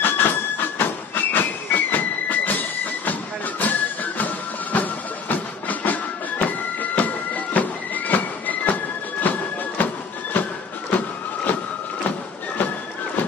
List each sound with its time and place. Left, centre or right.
0.0 s train: left
4.7 s music: left
10.9 s a sound: left